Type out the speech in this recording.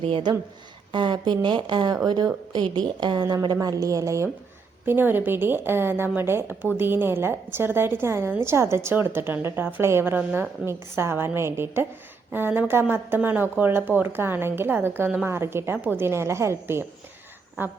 ും പിന്നെ ഒരു പിടി നമ്മുടെ മല്ലിയിലയും പിന്നെ ഒരു പിടി നമ്മുടെ പുതിനയില ചെറുതായിട്ട് ഞാനൊന്ന് ചതച്ച് കൊടുത്തിട്ടുണ്ട് കേട്ടോ. ആ ഫ്ലേവർ ഒന്ന് മിക്സ് ആവാൻ വേണ്ടിയിട്ട്. നമുക്ക് ആ മത്ത് മണമൊക്കെ ഉള്ള പോർക്കാണെങ്കിൽ അതൊക്കെ ഒന്ന് മാറിക്കിട്ടാൻ പുതിനയില ഹെൽപ്പ് ചെയ്യും.